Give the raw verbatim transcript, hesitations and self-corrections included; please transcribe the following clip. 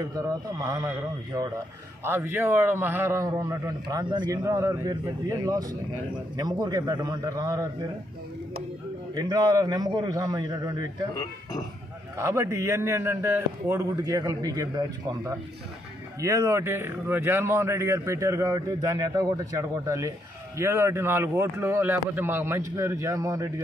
తర్వాత మహానగరం విజయవాడ. ఆ విజయవాడ మహానగరం ఉన్నటువంటి ప్రాంతానికి ఎన్టీ రామారావు పేరు పెట్టి ఏం లాస్? నిమ్మకూరుకే పెట్టమంటారు రామారావు పేరు? ఎన్టీ రామారావు నిమ్మకూరుకు సంబంధించినటువంటి వ్యక్తి కాబట్టి ఇవన్నీ ఏంటంటే కోడిగుడ్డు కేకలు పీకే బ్యాచ్ కొంత. ఏదో ఒకటి జగన్మోహన్ రెడ్డి గారు పెట్టారు కాబట్టి దాన్ని ఎట్టగొట్ట చెడగొట్టాలి, ఏదో ఒకటి నాలుగు ఓట్లు లేకపోతే మాకు మంచి పేరు జగన్మోహన్ రెడ్డి గారు.